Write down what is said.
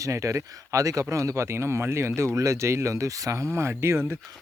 ஆகிட்டார். அதுக்கப்புறம் வந்து பார்த்திங்கன்னா மல்லி வந்து உள்ள ஜெயிலில் வந்து செம்ம அடி வந்து.